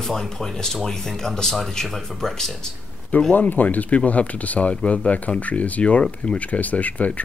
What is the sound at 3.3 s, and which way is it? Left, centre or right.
Speech, left.